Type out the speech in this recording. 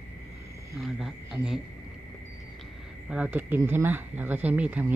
เอาละอันนี้ พอเราจะกินใช่ไหมเราก็ใช้มีดทำ